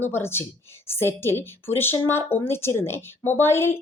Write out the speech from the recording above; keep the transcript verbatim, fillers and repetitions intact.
പറച്ചിൽ. സെറ്റിൽ പുരുഷന്മാർ ഒന്നിച്ചിരുന്ന് മൊബൈലിൽ.